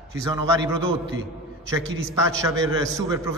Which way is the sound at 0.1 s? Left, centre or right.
Centre.